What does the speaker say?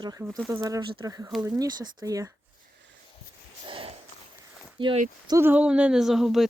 Трохи, бо тут зараз вже трохи холодніше стає. Йой, тут головне не загубити.